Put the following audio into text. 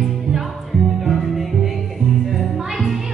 The doctor. The doctor named Dick, and he said, My tail.